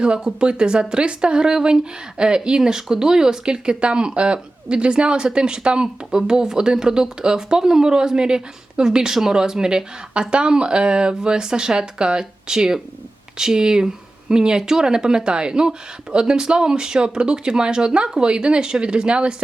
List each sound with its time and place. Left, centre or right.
0.0 s speech: right